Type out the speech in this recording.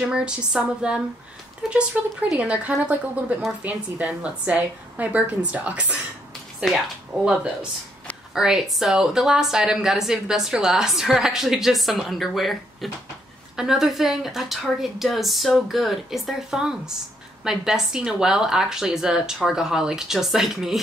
Shimmer to some of them. They're just really pretty and they're kind of like a little bit more fancy than, let's say, my Birkenstocks. So yeah, love those. All right, so the last item, gotta save the best for last, are actually just some underwear. Another thing that Target does so good is their thongs. My bestie Noelle actually is a Targaholic just like me.